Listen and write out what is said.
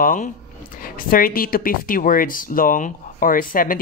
Long, 30 to 50 words long, or 70